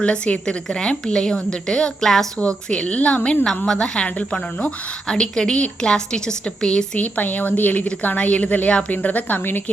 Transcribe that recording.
சேர்த்துருக்கிறேன். பிள்ளைய வந்துட்டு class works எல்லாமே நம்ம தான் ஹேண்டில் பண்ணணும். அடிக்கடி கிளாஸ் டீச்சர்ஸ்கிட்ட பேசி பையன் வந்து எழுதியிருக்கானா எழுதலையா அப்படின்றத கம்யூனிகேட்.